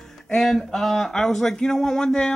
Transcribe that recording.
And I was like, you know what, one day